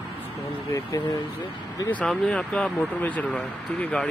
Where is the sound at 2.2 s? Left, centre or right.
Centre.